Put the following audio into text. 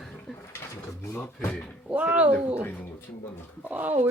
진짜 문 앞에 와우. 세면대 붙어 있는 거 킹받는다. 와우.